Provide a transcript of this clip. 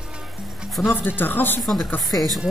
Vanaf de terrassen van de cafés.